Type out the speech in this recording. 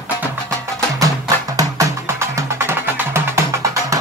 (no speech)